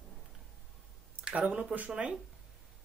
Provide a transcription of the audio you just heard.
কারো কোনো প্রশ্ন নাই?